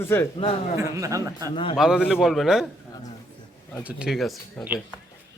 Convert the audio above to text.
বাধা দিলে বলবেন, হ্যাঁ? আচ্ছা ঠিক আছে, ওকে।